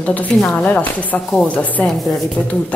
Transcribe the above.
Risultato finale, la stessa cosa sempre ripetuta.